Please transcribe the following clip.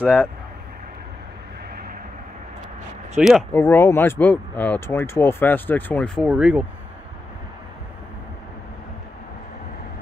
That. So yeah, overall, nice boat. 2012 Fastdeck 24 Regal.